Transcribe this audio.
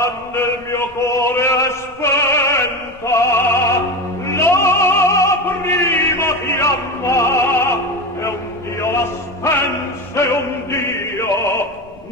Nel mio cuore è spenta la prima fiamma, e un Dio la spense, un Dio.